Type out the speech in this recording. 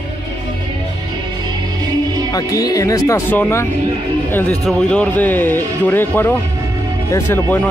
Aquí en esta zona, el distribuidor de Yurécuaro es el bueno